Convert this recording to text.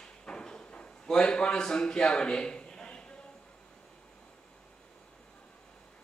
કોઈ પણ સંખ્યા વડે.